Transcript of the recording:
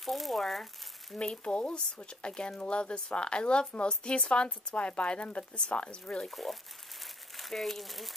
4 Maples, which again, love this font. I love most of these fonts, that's why I buy them, but this font is really cool. Very unique.